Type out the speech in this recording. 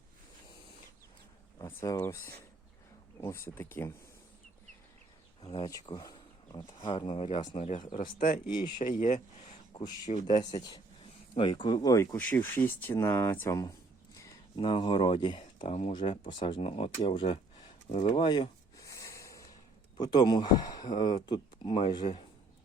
А це ось таким глечку. От, гарно, рясно росте. І ще є кущів 10. Ой, кущів 6 на цьому, на городі. Там уже посаджено. От я вже виливаю. Потім тут майже.